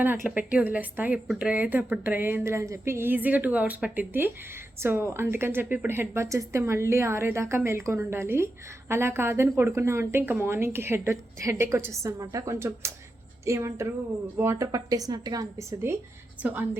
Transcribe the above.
అట్లా పెట్టి వదిలేస్తా, ఎప్పుడు డ్రై అయితే అప్పుడు డ్రై అయిందిలే అని చెప్పి. ఈజీగా 2 అవర్స్ పట్టిద్ది. సో అందుకని చెప్పి ఇప్పుడు హెడ్ బాత్ చేస్తే మళ్ళీ ఆరేదాకా మేల్కొని ఉండాలి. అలా కాదని పడుకున్నామంటే ఇంకా మార్నింగ్కి హెడేక్ వచ్చేస్తుంది అనమాట. కొంచెం ఏమంటారు, వాటర్ పట్టేసినట్టుగా అనిపిస్తుంది. సో.